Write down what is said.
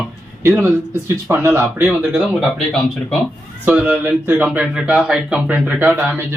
இது நம்ம ஸ்டிச் பண்ணல, அப்படியே வந்திருக்கதை உங்களுக்கு அப்படியே காமிச்சிருக்கோம். ஸோ இதில் லென்த் கம்ப்ளைண்ட் இருக்கா, ஹைட் கம்ப்ளைண்ட் இருக்கா, டேமேஜ்.